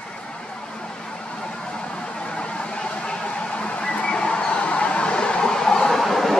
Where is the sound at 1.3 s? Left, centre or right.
Left; by 6.3 s centre.